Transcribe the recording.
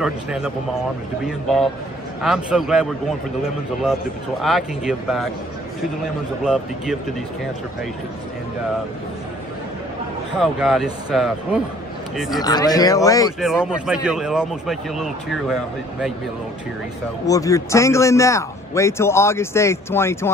Starting to stand up on my arms to be involved. I'm so glad we're going for the Lemons of Love so I can give back to the Lemons of Love to give to these cancer patients. And oh God, it's I can't wait. It'll almost make you a little teary. Well, it made me a little teary. So well, if you're tingling now, wait till August 8th, 2020.